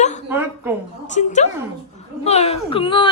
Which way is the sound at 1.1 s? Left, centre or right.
Left.